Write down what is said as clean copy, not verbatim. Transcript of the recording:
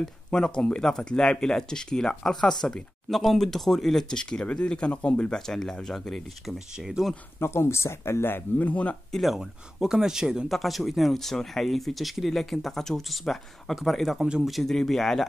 ونقوم بإضافة اللاعب إلى التشكيلة الخاصة بنا. نقوم بالدخول إلى التشكيلة، بعد ذلك نقوم بالبحث عن اللاعب جاك غريليش كما تشاهدون. نقوم بسحب اللاعب من هنا إلى هنا، وكما تشاهدون طاقته 92 حاليا في التشكيلة، لكن طاقته تصبح أكبر إذا قمتم بتدريبه على.